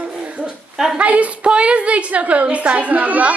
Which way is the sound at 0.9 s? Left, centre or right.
Right.